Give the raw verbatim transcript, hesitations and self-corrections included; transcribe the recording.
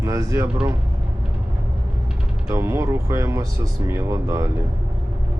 На зебру. Тому рухаємося сміло далі.